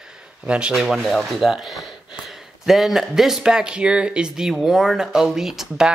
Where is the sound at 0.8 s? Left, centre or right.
Centre.